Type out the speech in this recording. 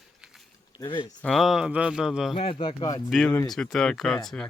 Дивись. А, да. Мед акації. дивись, Білим цвіте акація.